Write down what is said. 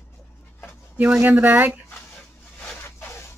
You want to get in the bag?